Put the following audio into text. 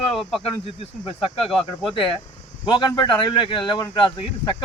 పక్క నుంచి తీసుకుని పోయి చక్కగా అక్కడ పోతే గోకన్పేట రైల్వే 11 క్రాస్ దగ్గర చక్కగా.